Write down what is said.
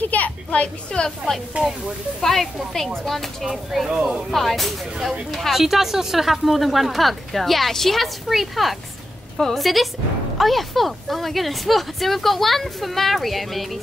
Could get, like, we still have like 4, 5 more things. 1, 2, 3, 4, 5. So we have. She does also have more than one pug, girl. Yeah, she has 3 pugs. 4. So this, oh yeah, 4. Oh my goodness, 4. So we've got one for Mario maybe.